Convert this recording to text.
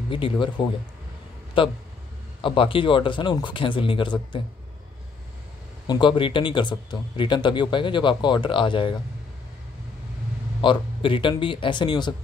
भी डिलीवर हो गया, तब अब बाकी जो ऑर्डर्स हैं ना उनको कैंसिल नहीं कर सकते, उनको आप रिटर्न ही कर सकते हो। रिटर्न तभी हो पाएगा जब आपका ऑर्डर आ जाएगा, और रिटर्न भी ऐसे नहीं हो सकता।